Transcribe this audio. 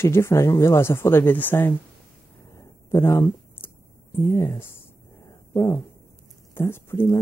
Different. I didn't realize. I thought they'd be the same. But yes. Well, that's pretty much.